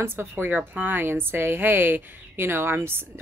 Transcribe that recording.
Before you're applying and say, hey, you know,